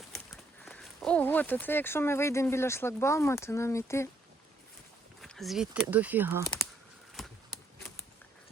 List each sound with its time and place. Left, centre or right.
0.6 s speech: centre
5.2 s speech: centre
7.2 s a sound: centre